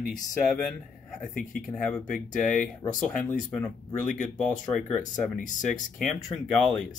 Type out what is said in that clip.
77. I think he can have a big day. Russell Henley's been a really good ball striker at 76. Cam Tringali is